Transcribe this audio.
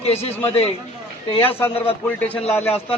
केसेसमध्ये ते या संदर्भात पोलीस स्टेशनला आले असताना.